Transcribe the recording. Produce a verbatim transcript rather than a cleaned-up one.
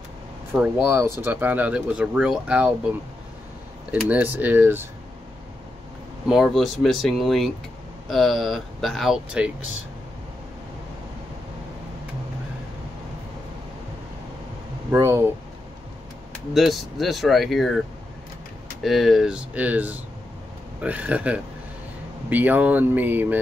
For a while since I found out it was a real album, and this is Marvelous Missing Link, uh, the outtakes. Bro, this this right here is is beyond me, man.